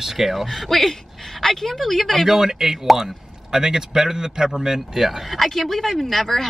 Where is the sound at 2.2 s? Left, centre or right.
Centre.